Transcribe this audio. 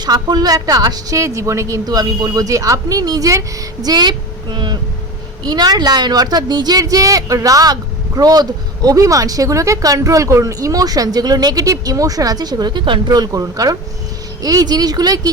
সাফল্য একটা আসছে জীবনে। কিন্তু আমি বলবো যে আপনি নিজের যে ইনার লায়ন, অর্থাৎ নিজের যে রাগ, ক্রোধ, অভিমান, সেগুলোকে কন্ট্রোল করুন। ইমোশন, যেগুলো নেগেটিভ ইমোশন আছে সেগুলোকে কন্ট্রোল করুন, কারণ এই জিনিসগুলোই কি।